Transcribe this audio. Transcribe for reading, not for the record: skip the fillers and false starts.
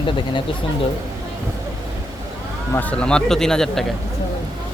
দেখেন এত সুন্দর, মাশাআল্লাহ, মাত্র 3000 টাকায়।